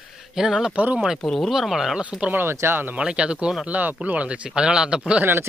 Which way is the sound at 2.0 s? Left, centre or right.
Centre.